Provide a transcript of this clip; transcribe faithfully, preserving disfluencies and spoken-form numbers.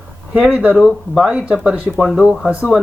ಹೇಳಿದರು ಬಾಯಿ ಚಪ್ಪರಿಸಿಕೊಂಡು ಹಸುವನ್ನು.